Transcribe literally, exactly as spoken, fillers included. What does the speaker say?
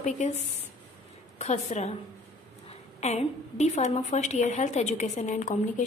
Topic is Khasra and D Pharma first year health education and communication.